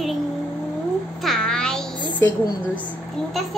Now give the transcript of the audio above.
30 segundos. 30.